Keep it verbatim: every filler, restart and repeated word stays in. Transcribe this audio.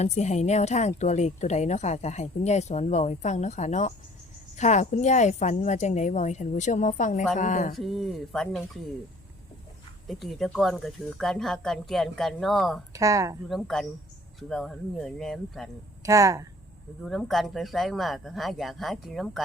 สิให้แนวทางตัวเลขตัวใดเนาะค่ะก็ให้คุณยายสอนเว้าให้ฟังเนาะค่ะเนาะ ค่ะ คุณยายฝันว่าจังไดเว้าให้ท่านผู้ชมมาฟังหน่อยค่ะ ฝันจังซี่ฝันจังซี่ ตะกี้แตะกอนก็ถือกันหากันแกนกันเนาะ ค่ะ อยู่น้ำกันสิเว้าให้มันเหยินแหนมสัน ค่ะ อยู่น้ำกันไปไสมาก็หาอยากหากินน้ำกัน